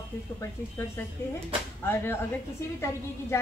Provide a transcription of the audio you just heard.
इसको परचेज कर सकते हैं। और अगर किसी भी तरीके की।